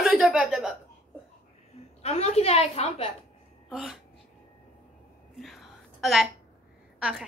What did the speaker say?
I'm lucky that I can't burp. Oh. Okay. Okay.